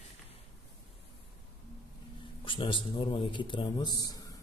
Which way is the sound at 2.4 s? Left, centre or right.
Centre.